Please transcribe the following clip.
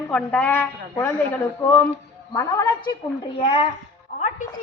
கொண்ட குழந்தைகளுக்கும் மனவளர்ச்சி குன்றிய ஆட்டிசம்.